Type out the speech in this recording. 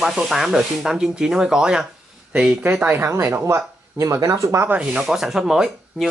Số 8 đời 9899 nó mới có nha. Thì cái tay thắng này nó cũng vậy, nhưng mà cái nắp xú páp ấy thì nó có sản xuất mới. Nhưng.